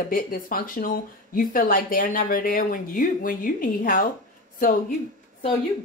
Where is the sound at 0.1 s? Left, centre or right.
Left.